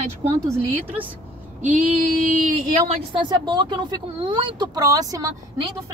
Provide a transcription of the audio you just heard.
De quantos litros. E é uma distância boa que eu não fico muito próxima nem do